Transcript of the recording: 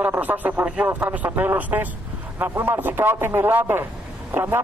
Μπροστά στο Υπουργείο φτάνει στο τέλος της. Να πούμε αρχικά ότι μιλάμε για μια